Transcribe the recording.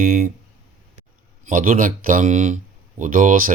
மதுநக்தம். உதோச.